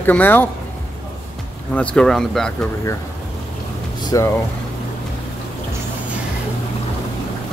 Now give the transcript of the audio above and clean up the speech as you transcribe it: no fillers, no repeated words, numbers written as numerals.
Them out. And let's go around the back over here. So.